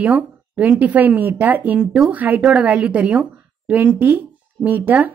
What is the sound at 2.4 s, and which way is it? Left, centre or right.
A woman's voice, centre.